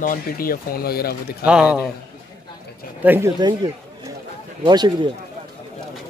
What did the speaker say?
Non PTA phone वगैरह वो दिखा रहे थे। Thank you, thank you, बहुत शुक्रिया।